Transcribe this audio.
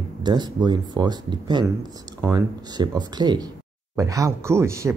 Thus, buoyant force depends on shape of clay. But how could shape